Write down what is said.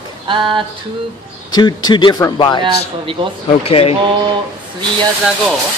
Two. Two different bikes. Yeah, so because before 3 years ago,